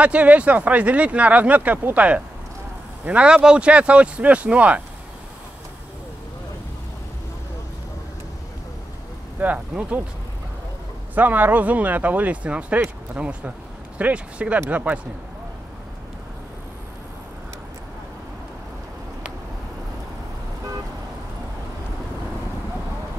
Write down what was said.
Те вечно с разделительной разметкой путает. Иногда получается очень смешно. Так, ну тут самое разумное — это вылезти на встречку, потому что встречка всегда безопаснее.